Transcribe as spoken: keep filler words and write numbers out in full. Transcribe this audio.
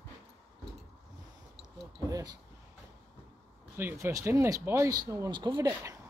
Look at this. See it first in this, boys. No one's covered it.